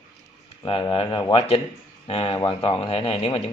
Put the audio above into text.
Là quá chín, hoàn toàn có thể này nếu mà chúng.